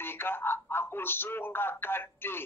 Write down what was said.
Aleka, akozongaka te.